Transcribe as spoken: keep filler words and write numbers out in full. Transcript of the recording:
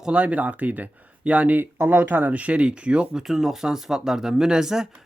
Kolay bir akide. Yani Allahu Teala'nın şeriki yok. Bütün noksan sıfatlardan münezzeh.